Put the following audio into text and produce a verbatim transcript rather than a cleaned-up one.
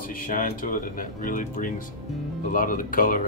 Shine to it, and that really brings a lot of the color.